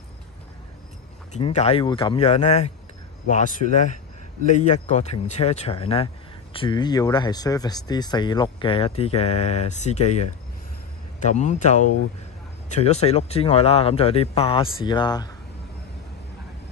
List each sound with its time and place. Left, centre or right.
1.3 s speech: centre